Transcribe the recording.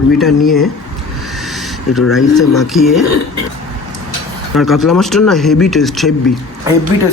চর্বিটা নিয়ে একটু রাইসে মাখিয়ে, আর কাতলা মাছটার না heavy taste, heavy heavy taste.